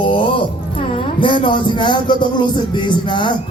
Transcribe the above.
ค่ะ แน่นอนสินะก็ต้องรู้สึกดีสินะ